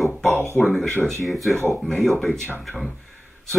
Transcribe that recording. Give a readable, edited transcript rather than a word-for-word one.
保护了那个社区，最后没有被抢成。所